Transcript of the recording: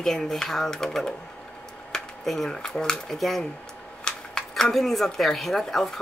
Again, they have the little thing in the corner. Again, companies up there, hit up